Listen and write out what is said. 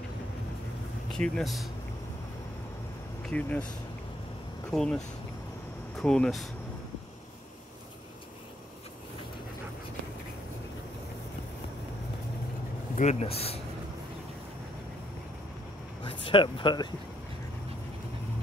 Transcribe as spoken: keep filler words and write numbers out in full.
Cuteness, cuteness, coolness, coolness, goodness. What's up, buddy?